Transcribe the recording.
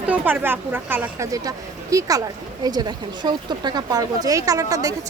পারবে আপুরা কালারটা, যেটা কি কালার, এই যে দেখেন 70 টাকা পার গজ। এই কালারটা দেখেছি।